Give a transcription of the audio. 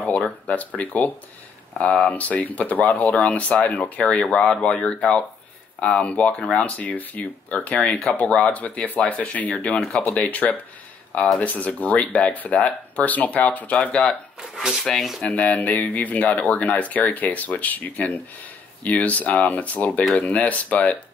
Holder. That's pretty cool. So you can put the rod holder on the side and it'll carry a rod while you're out walking around. So if you are carrying a couple rods with you fly fishing, you're doing a couple day trip, this is a great bag for that. Personal pouch, which I've got, this thing, and then they've even got an organized carry case, which you can use. It's a little bigger than this, but